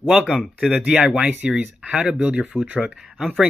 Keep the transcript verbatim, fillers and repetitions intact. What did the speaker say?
Welcome to the D I Y series, How to Build Your Food Truck. I'm Frank.